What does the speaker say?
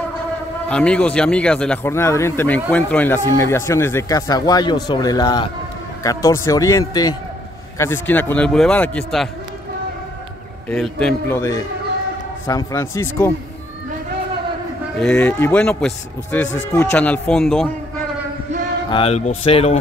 Amigos y amigas de la Jornada de Oriente, me encuentro en las inmediaciones de Casa Aguayo, sobre la 14 Oriente, casi esquina con el Boulevard. Aquí está el templo de San Francisco. Y bueno, pues ustedes escuchan al fondo al vocero.